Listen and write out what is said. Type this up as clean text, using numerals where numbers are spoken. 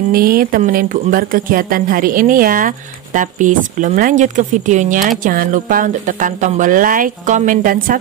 Ini temenin Bu Embar kegiatan hari ini ya. Tapi sebelum lanjut ke videonya, jangan lupa untuk tekan tombol like, komen, dan subscribe.